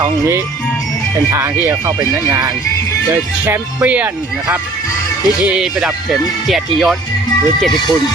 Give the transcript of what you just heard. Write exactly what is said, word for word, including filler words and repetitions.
ตรงนี้ เป็นทางที่จะเข้าเป็นงาน The Champion นะครับ พิธีประดับเข็มเกียรติยศหรือเกียรติคุณ